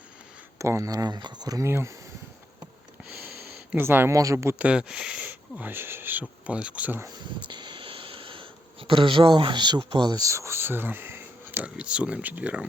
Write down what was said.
Повна рамка кормів. Не знаю, може бути. Ой, що палець кусила. Прижав, що в палець вкусила. Так, відсунемо ті дві рамки.